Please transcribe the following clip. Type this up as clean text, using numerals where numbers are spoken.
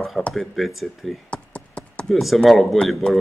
H5, BC3. Bio sam malo bolji borba.